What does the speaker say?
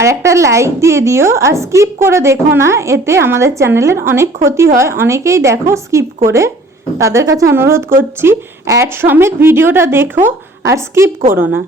আর একটা লাইক দিয়ে দিও, আর স্কিপ করে দেখো না, এতে আমাদের চ্যানেলের অনেক ক্ষতি হয়। অনেকেই দেখো স্কিপ করে, তাদের কাছে অনুরোধ করছি অ্যাড সমেত ভিডিওটা দেখো আর স্কিপ করো না।